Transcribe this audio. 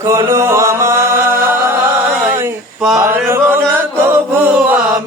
কখনো আমায়, পারবো না কভু।